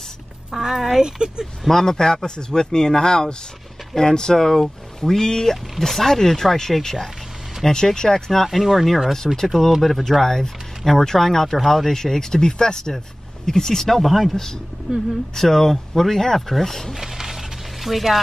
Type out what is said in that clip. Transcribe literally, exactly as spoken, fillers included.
Hi. Mama Pappas is with me in the house. And so we decided to try Shake Shack. And Shake Shack's not anywhere near us, so we took a little bit of a drive, and we're trying out their holiday shakes to be festive. You can see snow behind us. Mm-hmm. So what do we have, Chris? We got